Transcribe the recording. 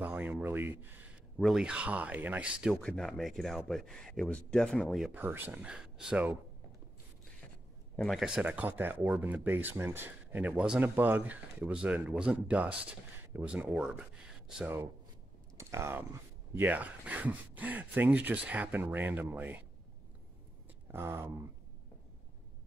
Volume really, really high, and I still could not make it out, but it was definitely a person. So, and like I said, I caught that orb in the basement, and it wasn't a bug. It wasn't dust. It was an orb. So, yeah, things just happen randomly.